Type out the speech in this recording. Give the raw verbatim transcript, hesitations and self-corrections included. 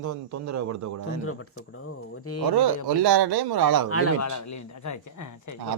தொந்தரவுப்படுத்தக்கூடாது. தொந்தரவுப்படுத்தக்கூடாது. ஒரே ஒரு எல்லாரோடையும் ஒரு அளவு. அளவு அளவு limit. Correct. ஆ, சரி.